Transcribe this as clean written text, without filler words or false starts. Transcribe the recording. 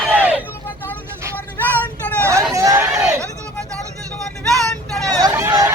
దళితులపై దాడులు చేసిన వారిని వెంటనే, దళితులపై దాడులు చేసిన వారిని వెంటనే.